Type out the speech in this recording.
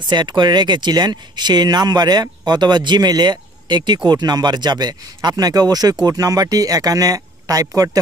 Set করে রেখেছিলেন সেই নাম্বারে অথবা জিমেইলে একটি কোড নাম্বার যাবে। আপনাকে অবশ্যই কোড নাম্বারটি এখানে টাইপ করতে।